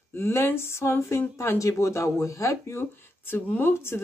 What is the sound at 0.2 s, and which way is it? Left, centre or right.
Speech, left.